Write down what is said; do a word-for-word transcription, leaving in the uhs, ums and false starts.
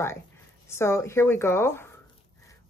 So here we go.